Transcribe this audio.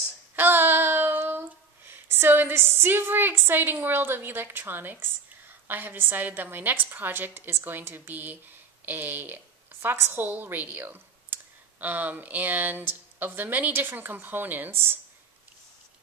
Hello! So in this super exciting world of electronics, I have decided that my next project is going to be a foxhole radio. And of the many different components,